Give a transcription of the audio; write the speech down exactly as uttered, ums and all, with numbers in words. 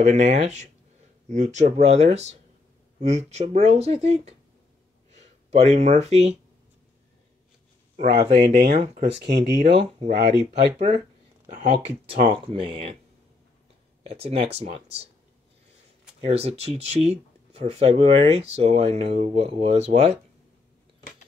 Kevin Nash, Lucha Brothers, Lucha Bros, I think, Buddy Murphy, Rob Van Dam, Chris Candido, Roddy Piper, the Honky Tonk Man. That's the next month. Here's a cheat sheet for February, so I know what was what.